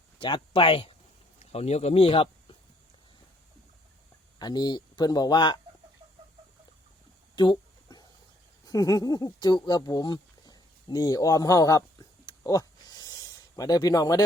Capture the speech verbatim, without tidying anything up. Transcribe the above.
จัดไป ข้าวเหนียวก็มีครับ อันนี้เพื่อนบอกว่า จุ จุครับผม นี่ออมเฮาครับ โอ้ มาเด้อพี่น้องมาเด้อ